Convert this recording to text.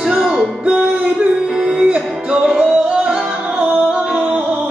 Little baby, don't.